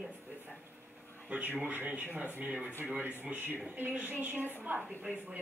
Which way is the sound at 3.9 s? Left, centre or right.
Right.